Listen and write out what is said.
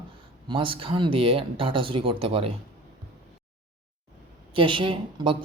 মাঝখান দিয়ে ডাটা চুরি করতে পারে। ক্যাশে বা।